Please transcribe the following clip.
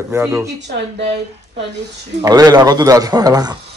Me I do. Kitchen died on the tree. I later I go do that.